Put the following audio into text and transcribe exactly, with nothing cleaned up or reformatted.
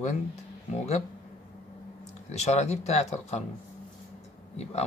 Wind موجب، الإشارة دي بتاعة القانون، يبقى.